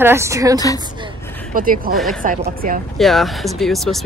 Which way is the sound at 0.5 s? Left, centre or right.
Centre.